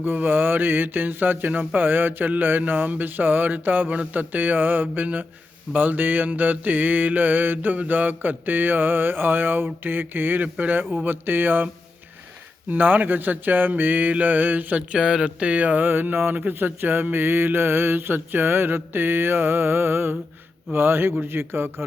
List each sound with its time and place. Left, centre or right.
0.0 s speech: right
14.8 s speech: centre; by 16.3 s right
16.3 s mantra: right